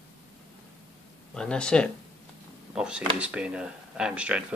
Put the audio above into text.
And that's it. Obviously this being a Amstrad.